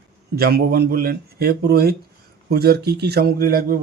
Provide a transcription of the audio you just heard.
জাম্ববান বললেন, হে পুরোহিত, পূজার কি কি সামগ্রী লাগবে?